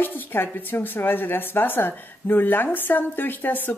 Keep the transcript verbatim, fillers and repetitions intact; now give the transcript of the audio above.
Feuchtigkeit beziehungsweise das Wasser nur langsam durch das